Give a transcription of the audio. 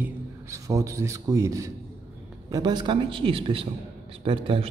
As fotos excluídas. E é basicamente isso, pessoal. Espero ter ajudado.